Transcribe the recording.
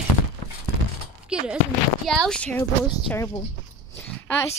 Good, isn't it? Yeah, it was terrible. It was terrible. Alright.